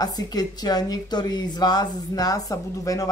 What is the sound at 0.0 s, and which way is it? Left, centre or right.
Speech, left.